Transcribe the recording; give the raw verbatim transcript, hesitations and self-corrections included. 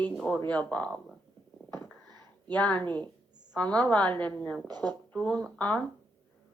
Oraya bağlı. Yani sanal alemden koptuğun an.